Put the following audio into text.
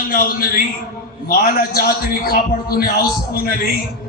ఉన్నది. మాల జాతిని కాపాడుకునే అవసరం ఉన్నది.